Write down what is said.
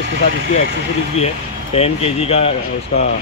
इसके साथ इसकी एक्सेसरीज भी है, 10 kg का उसका।